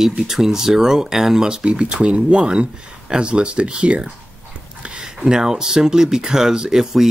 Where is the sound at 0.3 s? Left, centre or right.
Centre.